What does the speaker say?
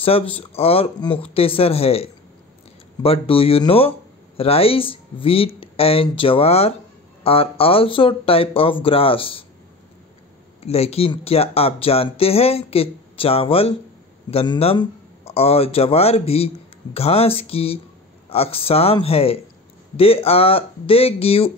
सब्ज़ और मुख्तसर है। But do you know rice, wheat and jowar are also type of grass. लेकिन क्या आप जानते हैं कि चावल, गंदम और जवार भी घास की अक़साम है। They give.